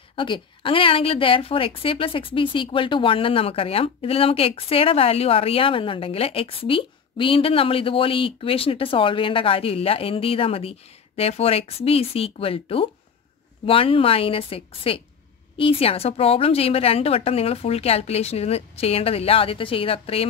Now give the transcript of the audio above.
Okay, അങ്ങനെയാണെങ്കിൽ therefore XA plus XB is equal to 1 എന്ന് നമുക്കറിയാം. ഇതിൽ നമുക്ക് എക്സ് എയുടെ വാല്യൂ അറിയാമെന്നുണ്ടെങ്കിൽ എക്സ് ബി വീണ്ടും നമ്മൾ ഇതുപോലെ ഈ ഇക്വേഷൻ ഇട്ട് സോൾവ് ചെയ്യേണ്ട കാര്യമില്ല. എന്ത് ചെയ്താൽ മതി? Therefore XB is equal to 1 minus XA. ഈസിയാണ്. സോ പ്രോബ്ലം ചെയ്യുമ്പോൾ രണ്ട് വട്ടം നിങ്ങൾ ഫുൾ കാൽക്കുലേഷൻ ഇരുന്ന് ചെയ്യേണ്ടതില്ല. ആദ്യത്തെ ചെയ്ത അത്രയും.